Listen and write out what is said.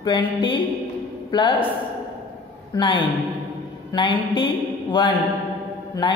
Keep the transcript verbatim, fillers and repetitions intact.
Twenty plus nine, ninety one.